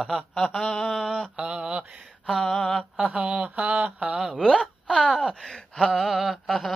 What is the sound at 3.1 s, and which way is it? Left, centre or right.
Speech, right.